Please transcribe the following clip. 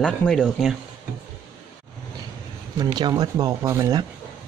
Lắc mới được nha. Mình cho một ít bột vào mình lắc.